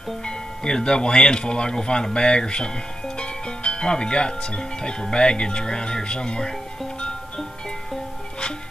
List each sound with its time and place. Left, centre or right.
0.2 s speech: left